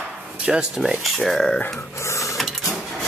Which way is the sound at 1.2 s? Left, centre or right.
Centre.